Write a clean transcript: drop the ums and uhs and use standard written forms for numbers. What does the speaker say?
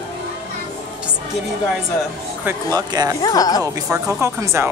Just give you guys a quick look at Coco before Coco comes out.